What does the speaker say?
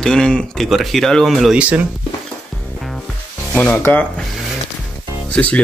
Tienen que corregir algo, me lo dicen. Bueno, acá, no sé si le